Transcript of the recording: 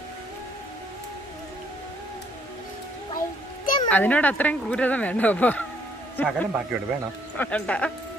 അതിനോട് അത്രയും ക്രൂരത വേണ്ട. അപ്പൊ ശകലം ബാക്കിയുണ്ട്, വേണോ? വേണ്ട.